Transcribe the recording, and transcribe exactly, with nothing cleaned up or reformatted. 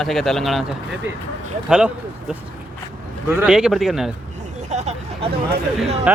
છે કે તેલંગાણા છે? હેલો, ગુજરાત. કે ભરતી કરને?